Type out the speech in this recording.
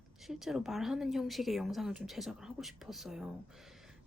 실제로 말하는 형식의 영상을 좀 제작을 하고 싶었어요.